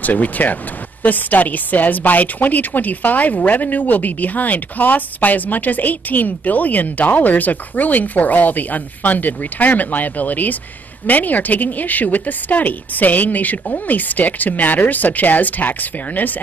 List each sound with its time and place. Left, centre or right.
0.0 s speech: left